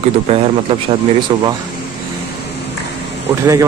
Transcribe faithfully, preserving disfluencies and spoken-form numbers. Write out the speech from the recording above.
कि दोपहर मतलब शायद मेरी सुबह उठने के।